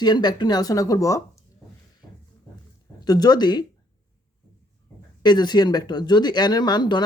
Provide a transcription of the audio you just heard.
CN vector নিয়ে আলোচনা করব। তো যদি এই যে সিএন ভেক্টর, যদি এন এর মান।